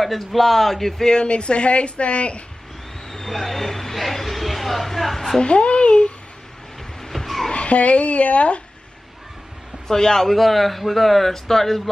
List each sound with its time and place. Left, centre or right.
0.0 s a man's voice: centre
1.0 s speech: left
3.1 s vehicle: centre
4.0 s a sound: centre
5.4 s a child's voice: left
7.0 s vehicle: centre
7.5 s speech: left
9.8 s a man's voice: centre
10.2 s a man's voice: centre